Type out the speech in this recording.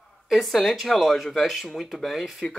Excelente relógio, veste muito bem, fica